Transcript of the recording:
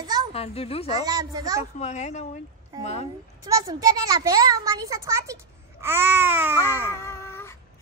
Androloha zao. Ala amizay zao. Sakafo maraina hono. Mamy. Tsy mahazo miteny ela be manisa trois tsika. Un.